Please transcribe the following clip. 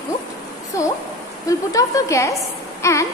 Cooked. So we'll put off the gas and